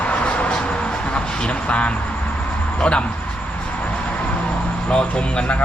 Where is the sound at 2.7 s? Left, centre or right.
Left.